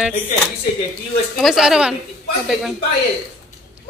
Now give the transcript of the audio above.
Okay, you said that you was Where's the other one? The big one. Buy it.